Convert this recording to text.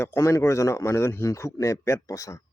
Comment কৰি জনাওক, মানুহজন হিংসুক নে পেট পচা।